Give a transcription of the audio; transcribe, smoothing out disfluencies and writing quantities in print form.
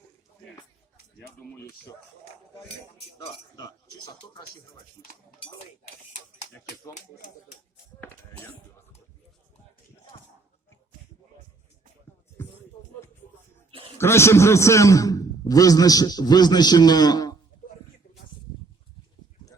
Я думаю, що. Да. Чуєш, а хто кращий гравець? Який хто? Як його? Кращим гравцем визначено.